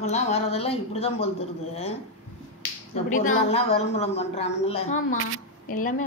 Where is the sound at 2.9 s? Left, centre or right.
Left.